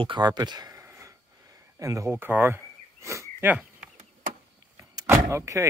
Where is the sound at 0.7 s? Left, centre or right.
Right.